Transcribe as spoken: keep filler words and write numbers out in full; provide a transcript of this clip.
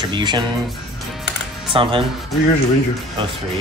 Distribution something. What year's the Ranger? Oh three.